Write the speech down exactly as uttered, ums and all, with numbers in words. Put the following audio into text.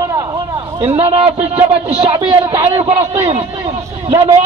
إننا في الجبهة الشعبية لتحرير فلسطين. لنؤ.